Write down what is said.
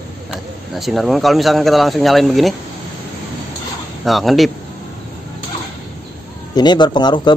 Nah, sinar kalau misalkan kita langsung nyalain begini, nah ngedip. Ini berpengaruh ke